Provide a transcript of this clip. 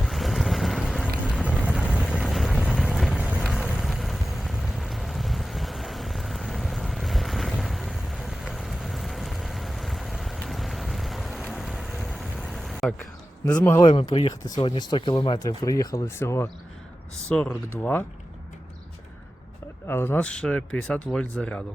Так, не змогли ми проїхати сьогодні 100 км, проїхали всього 42. Але у нас ще 50 вольт заряду.